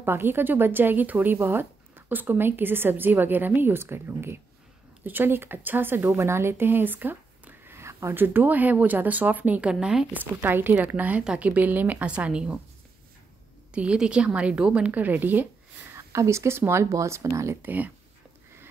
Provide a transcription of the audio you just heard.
बाकी का जो बच जाएगी थोड़ी बहुत, उसको मैं किसी सब्ज़ी वगैरह में यूज़ कर लूँगी। तो चलिए एक अच्छा सा डो बना लेते हैं इसका। और जो डो है वो ज़्यादा सॉफ्ट नहीं करना है, इसको टाइट ही रखना है ताकि बेलने में आसानी हो। तो ये देखिए हमारी डो बनकर रेडी है। अब इसके स्मॉल बॉल्स बना लेते हैं।